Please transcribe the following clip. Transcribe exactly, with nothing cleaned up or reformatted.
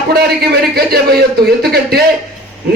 చెప్పడానికి వెనుకంజ వేయొద్దు. ఎందుకంటే.